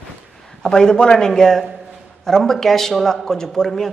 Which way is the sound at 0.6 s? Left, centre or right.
Centre.